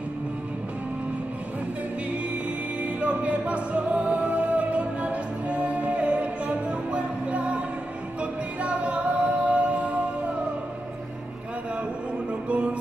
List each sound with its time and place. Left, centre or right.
2.8 s music: right
12.3 s music: right